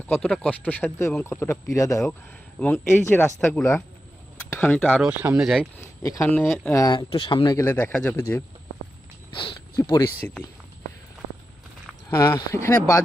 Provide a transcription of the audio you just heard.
কতটা কষ্টসাধ্য এবং কতটা পীড়াদায়ক। এবং এই যে রাস্তাগুলা, আমি একটু আরও সামনে যাই, এখানে একটু সামনে গেলে দেখা যাবে যে কি পরিস্থিতি। এখানে।